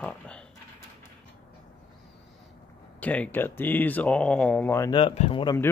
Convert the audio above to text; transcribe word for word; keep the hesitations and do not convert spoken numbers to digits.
Hot. Okay, got these all lined up, and what I'm doing.